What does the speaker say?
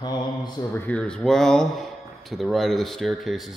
Columns over here as well, to the right of the staircases.